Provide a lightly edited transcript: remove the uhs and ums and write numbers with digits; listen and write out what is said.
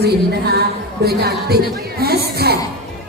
รินทร์นะคะ โดยการติดแฮชแท็ก